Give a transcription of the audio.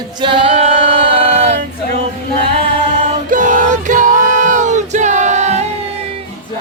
เจอจบแล้วก็เข้าใจ